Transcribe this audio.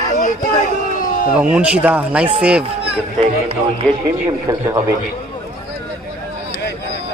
এবং মুন্সিদা nice save. এক্ষেত্রে কিন্তু যে টিম গেম খেলতে হবে।